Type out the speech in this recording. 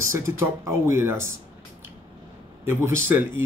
Set it up a way that if we sell